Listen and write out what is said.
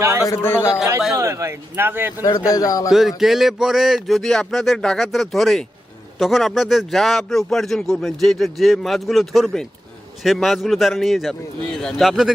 তো গেলে পরে যদি আপনাদের ডাকাতরা ধরে, তখন আপনাদের যা আপনারা উপার্জন করবেন, যে মাছগুলো ধরবেন সেই মাছগুলো তারা নিয়ে যাবে। তো আপনাদের।